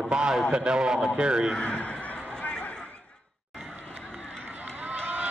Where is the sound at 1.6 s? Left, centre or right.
Left.